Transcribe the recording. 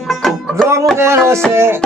রঙে রসে।